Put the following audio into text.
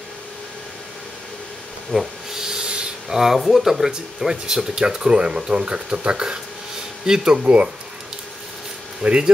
О. А вот обратите... Давайте все-таки откроем, а то он как-то так... Итого.